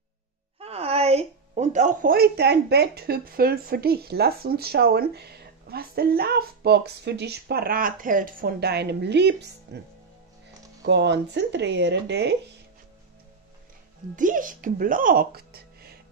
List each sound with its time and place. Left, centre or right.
0.6 s speech: right
10.8 s speech: right
14.1 s speech: right